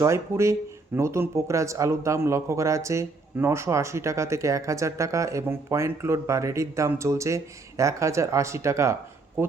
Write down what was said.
জয়পুরে নতুন পোখরাজ আলুর দাম লক্ষ্য করা আছে 980 টাকা থেকে 1000 টাকা এবং পয়েন্ট লোড বা রেডির দাম চলছে 1080 টাকা।